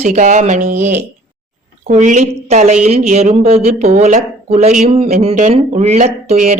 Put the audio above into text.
சிகாமணியே. கொள்ளித் தலையில் எறும்பது போலக் குலையுமென்றன் உள்ளத் துயரை.